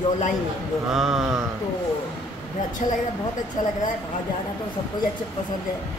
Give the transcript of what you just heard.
लाई में। हाँ। तो अच्छा लग रहा है, बहुत अच्छा लग रहा है। बाहर जाना तो सबको ही अच्छा पसंद है।